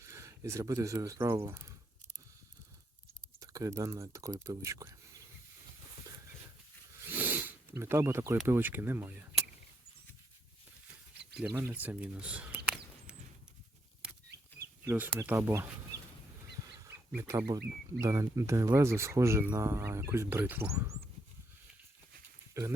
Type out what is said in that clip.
І зробити свою справу такою даною такою пилочкою. Метабо такої пилочки немає. Для мене це мінус. Плюс метабо дане лезо схоже на якусь бритву.